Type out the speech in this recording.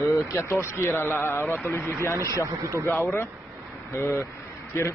Kwiatkowski era la roata lui Viviani și a făcut o gaură.